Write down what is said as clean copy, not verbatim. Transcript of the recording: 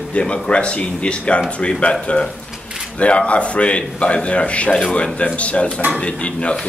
Democracy in this country, but they are afraid by their shadow and themselves, and they did not.